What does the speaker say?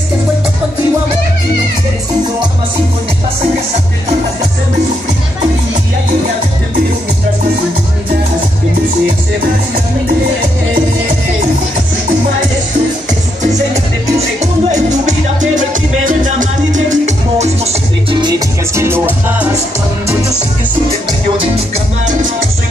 Que has vuelto contigo, amor, y lo quieres y lo amas y con él vas a casarte, tratas de hacerme sufrir, porque un día llegué a verte, pero mientras más me miras, el se hace más grande. Soy tu maestro, que supe enseñarte el segundo en tu vida, pero el primero en amarte. ¿Cómo es posible que me digas que lo amas cuando yo sé que soy el dueño de tu cama? Yo soy